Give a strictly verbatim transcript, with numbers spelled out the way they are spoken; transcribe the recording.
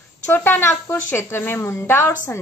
छोटा नागपुर क्षेत्र में मुंडा और।